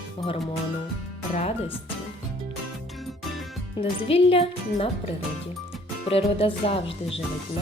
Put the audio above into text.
гормону радості. Дозвілля на природі. Природа завжди живить.